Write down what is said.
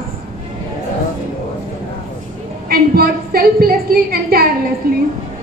And work selflessly and tirelessly.